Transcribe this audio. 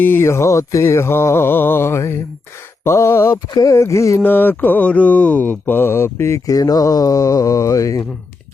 হতে হয়। পাপকে ঘৃণা করো, পাপীকে নয়।